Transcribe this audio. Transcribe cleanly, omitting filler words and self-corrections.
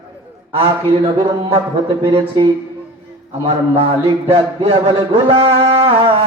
আখিরি নবীর উম্মত হতে পেরেছি। আমার মালিক ডাক দিয়া বলে, গোলাম,